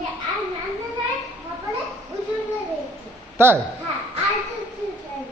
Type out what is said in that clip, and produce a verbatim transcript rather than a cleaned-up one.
আর রান্নাঘরে কপালে উজুর রয়েছে। তাই? হ্যাঁ, আর।